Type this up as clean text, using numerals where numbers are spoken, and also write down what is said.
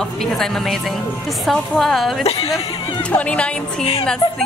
Because I'm amazing. Just self-love. It's 2019, that's the